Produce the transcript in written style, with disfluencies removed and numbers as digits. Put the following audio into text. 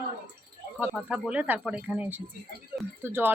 কথা বলে তারপর এখানে এসেছি। তো জল।